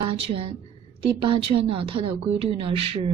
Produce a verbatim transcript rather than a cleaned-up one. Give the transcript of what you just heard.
八圈，第八圈呢，它的规律呢是。